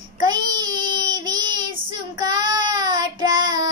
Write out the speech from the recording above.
கை வீசும் காற்றா.